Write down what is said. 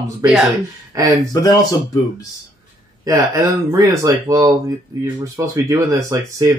Basically. Yeah. And but then also boobs. Yeah, and then Marina's like, well, you were supposed to be doing this, like, save